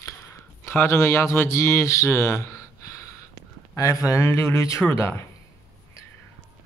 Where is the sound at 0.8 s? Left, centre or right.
Left.